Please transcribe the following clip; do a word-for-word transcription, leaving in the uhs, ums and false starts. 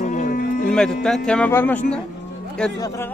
Ilmay turibdi. Tema bormi shunda?